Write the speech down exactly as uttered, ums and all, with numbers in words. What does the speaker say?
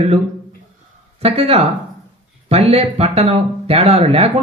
చక్కగా పల్లె పట్టణం తేడాలు లేకుండా.